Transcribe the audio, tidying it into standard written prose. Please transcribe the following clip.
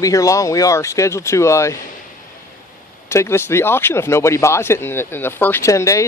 Be here long. We are scheduled to take this to the auction. If nobody buys it in the first 10 days,